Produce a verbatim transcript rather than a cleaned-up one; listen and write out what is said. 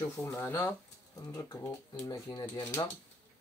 شوفوا معنا نركبوا الماكينة ديالنا.